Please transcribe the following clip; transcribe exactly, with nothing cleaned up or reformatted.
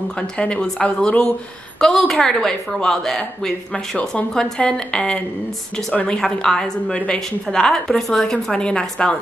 Content. It was, I was a little, got a little carried away for a while there with my short form content and just only having eyes and motivation for that. But I feel like I'm finding a nice balance.